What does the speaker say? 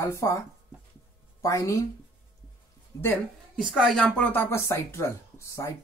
Alpha pinene. Then इसका example होता है आपका साइट्रल।